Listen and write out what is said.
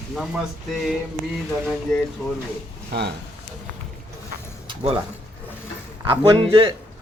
नमस्ते, मी धनंजय थोरवे. हां, बोला. आपण जे.